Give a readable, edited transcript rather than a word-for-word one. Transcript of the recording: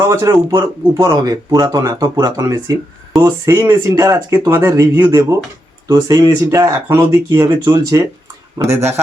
বছরের উপর উপর হবে, পুরাতন, এত পুরাতন মেশিন। তো সেই মেশিনটার আজকে তোমাদের রিভিউ দেব। তো সেই মেশিনটা এখন অবধি কীভাবে চলছে আমাদের দেখা।